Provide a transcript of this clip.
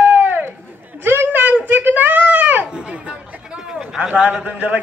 जिंग नांग चिकना. आता आलं तुमच्या.